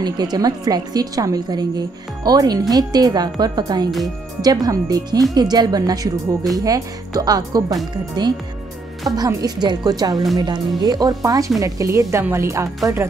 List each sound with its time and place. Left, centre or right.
0.0 s a woman's voice: centre